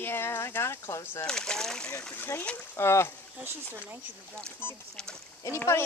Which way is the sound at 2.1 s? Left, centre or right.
Left.